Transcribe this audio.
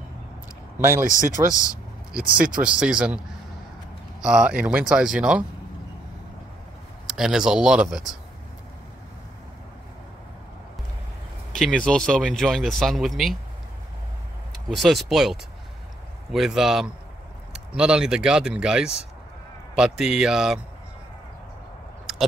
Mainly citrus. It's citrus season in winter, as you know, and there's a lot of it. Kim is also enjoying the sun with me. We're so spoiled with not only the garden, guys, but the